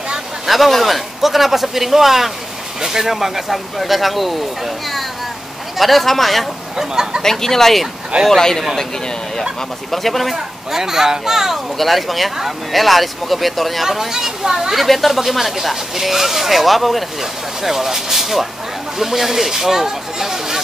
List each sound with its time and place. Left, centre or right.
0.5 s a man's voice: centre
6.8 s speech: centre
7.2 s speech: centre
9.8 s speech: centre
10.3 s a man's voice: centre
11.8 s speech: centre
13.8 s a man's voice: centre
17.6 s a man's voice: centre